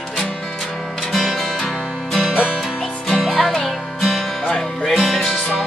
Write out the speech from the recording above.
I stick it on there. All right, you ready to finish the song?